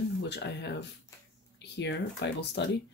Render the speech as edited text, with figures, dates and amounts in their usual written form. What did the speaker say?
Which I have here, Bible study.